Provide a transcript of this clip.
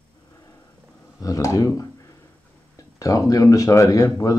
That'll do. Darken the underside again where